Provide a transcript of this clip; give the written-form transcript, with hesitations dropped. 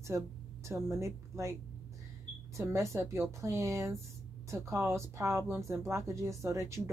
To manipulate, to mess up your plans, to cause problems and blockages so that you